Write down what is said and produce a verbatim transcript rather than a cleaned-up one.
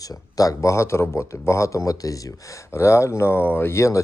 Так, багато роботи, багато матизів. Реально є над.